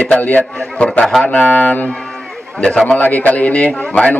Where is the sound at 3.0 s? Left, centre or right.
Left.